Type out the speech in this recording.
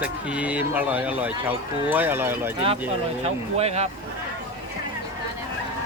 ศครีมอร่อยอร่อยเฉาก๊วยอร่อยอร่อย ครับ เย็นๆ อร่อยเฉาก๊วยครับ